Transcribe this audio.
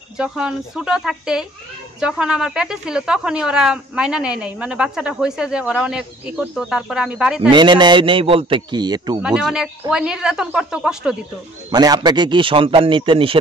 যখন ছোট থাকতেই, যখন আমার পেটে ছিল তখনই ওরা মাইনা নেয় নাই, মানে বাচ্চাটা হয়েছে যে ওরা অনেক ই করতো। তারপরে আমি বাড়িতে মেনে নেয় নেই বলতে কি একটু মানে অনেক ওই নির্যাতন করতো, কষ্ট দিত। মানে আপনাকে কি সন্তান নিতে নিষেধ?